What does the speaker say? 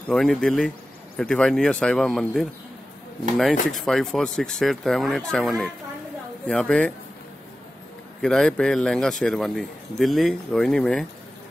Rohini Delhi 85 near Sai Baba मंदिर, 9654687878। यहाँ पे किराए पे लहंगा शेरवानी दिल्ली रोहिणी में।